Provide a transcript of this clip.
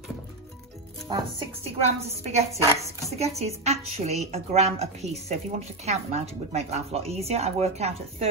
About 60 grams of spaghetti. Spaghetti is actually a gram a piece, so if you wanted to count them out, it would make life a lot easier. I work out at